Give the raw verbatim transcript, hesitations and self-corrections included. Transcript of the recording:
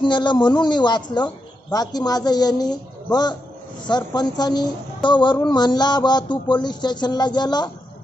नेलं म्हणून मी वाचलं. बाकी माझं यांनी ब सरपंचानी तो वरून म्हणला बा तू पोलीस स्टेशनला गेला.